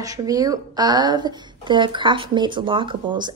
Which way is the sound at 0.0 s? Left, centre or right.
Centre.